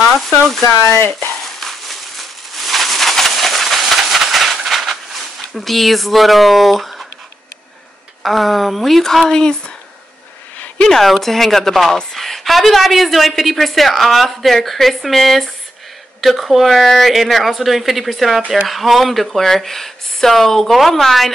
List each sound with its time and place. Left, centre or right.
0.3 s speech: centre
0.7 s speech: left
1.6 s a sound: centre
5.6 s a woman's voice: centre
8.2 s a woman's voice: centre
10.8 s a woman's voice: centre